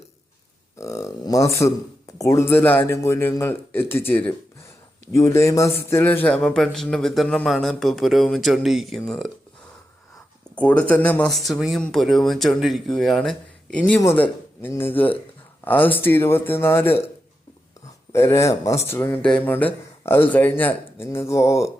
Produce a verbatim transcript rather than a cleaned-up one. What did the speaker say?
മാസം കൂടുതൽ ആനുകൂല്യങ്ങൾ എത്തിച്ചേരും. ജൂലൈ മാസത്തിലെ ക്ഷേമ പെൻഷൻ വിതരണമാണ് ഇപ്പോൾ പുരോഗമിച്ചുകൊണ്ടിരിക്കുന്നത്. കൂടെ തന്നെ മസ്റ്ററിങ്ങും പുരോഗമിച്ചുകൊണ്ടിരിക്കുകയാണ്. ഇനി മുതൽ നിങ്ങൾക്ക് ആഗസ്റ്റ് ഇരുപത്തിനാല് വരെ മസ്റ്ററിങ് ടൈമുണ്ട്. അത് കഴിഞ്ഞാൽ നിങ്ങൾക്ക്.